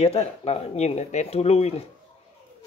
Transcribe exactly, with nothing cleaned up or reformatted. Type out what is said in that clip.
Á, đó, nhìn đen thui lui này.